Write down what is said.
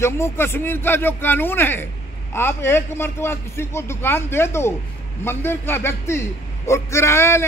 जम्मू कश्मीर का जो कानून है, आप एक मर्तबा किसी को दुकान दे दो मंदिर का व्यक्ति और किराया।